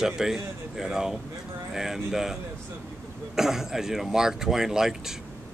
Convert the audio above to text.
You know, and as you know, Mark Twain liked